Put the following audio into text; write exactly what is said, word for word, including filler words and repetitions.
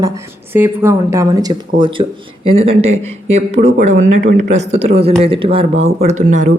సేఫ్గా ఉంటామని చెప్పుకోవచ్చు. ఎందుకంటే ఎప్పుడూ కూడా ఉన్నటువంటి ప్రస్తుత రోజుల్లో ఎదుటివారు బాగుపడుతున్నారు.